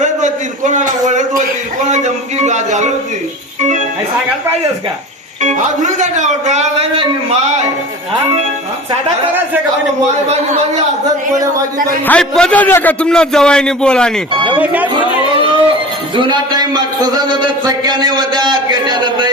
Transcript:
ओळत होतील, कोणाला ओळत होतील, कोणाच्या मुखी गाज घालवतील. आणि सांगायला पाहिजेस का? अजून काय आवडता नाही माय. हा? साधा त्रास आहे का? अहो, माय बाजी बाजी असंच पोऱ्या बाजी बाजी. हाय पद्धत आहे का तुम्हाला जवाईनी बोलानी? जवळ काय बोलू? जुना टाइम तसाच होता, चक्क्याने होत्या गट्यानं.